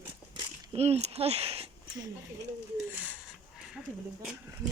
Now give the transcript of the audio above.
อืมเฮ้ย ถ้าศิวลึงก็